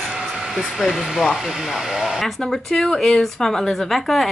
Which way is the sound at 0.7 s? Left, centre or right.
Centre.